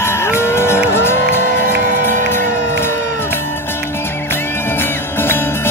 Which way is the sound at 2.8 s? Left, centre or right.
Left.